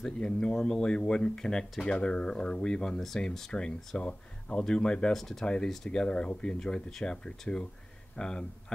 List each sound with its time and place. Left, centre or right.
0.0 s speech: centre